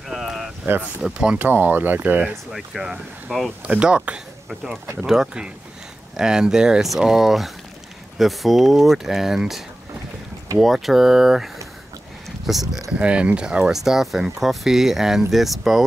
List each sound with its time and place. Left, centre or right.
0.1 s a sound: centre
0.9 s speech: centre
1.4 s speech: right
2.5 s speech: centre
3.6 s speech: centre
10.6 s speech: centre
13.0 s speech: centre